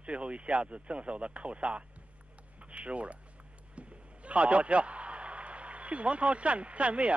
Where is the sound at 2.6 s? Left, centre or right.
Right.